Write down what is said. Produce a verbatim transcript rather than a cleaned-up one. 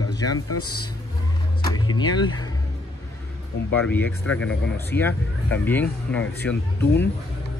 Las llantas, se ve genial. Un Barbie extra que no conocía. También una versión Toon.